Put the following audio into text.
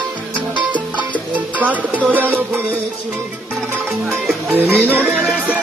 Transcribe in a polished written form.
El pacto dado por hecho, de mí no merece.